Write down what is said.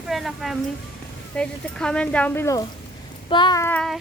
Friend or family, make sure to comment down below. Bye.